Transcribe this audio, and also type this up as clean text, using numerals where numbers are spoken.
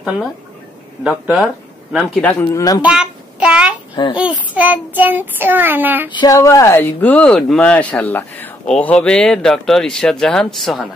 না ডক্টর নাম কি? নাম কি? ডাক্তার ইশরাত জাহান সোহানা। শাবাশ, গুড, মাশাআল্লাহ। ও হবে ডক্টর ইশরাত জাহান সোহানা।